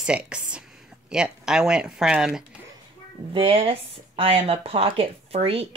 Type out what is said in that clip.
6. Yep, I went from this, I am a pocket freak.